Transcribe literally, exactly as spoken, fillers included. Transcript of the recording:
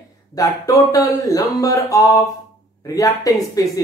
The total number of reacting species.